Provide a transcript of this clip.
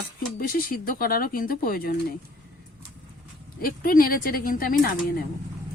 খুব বেশি সিদ্ধ করারও কিন্তু প্রয়োজন নেই, একটু নেড়ে চেড়ে কিন্তু আমি নামিয়ে নেব।